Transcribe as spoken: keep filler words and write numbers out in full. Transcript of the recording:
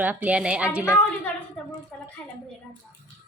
आपल्या नाही आणि आजीला. माऊलीकडे सुद्धा त्याला खायला ब्रेड आणला.